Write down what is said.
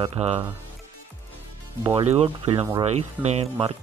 था। Bollywood film rice में।